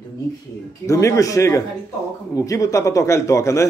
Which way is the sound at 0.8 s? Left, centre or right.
Left.